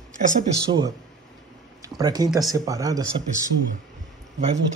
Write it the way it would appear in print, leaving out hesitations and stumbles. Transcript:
Essa pessoa, para quem está separado, essa pessoa vai voltar.